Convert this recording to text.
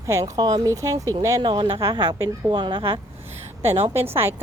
แผงคอมีแข้งสิงแน่นอนนะคะ หางเป็นพวงนะคะ แต่น้องเป็นสาย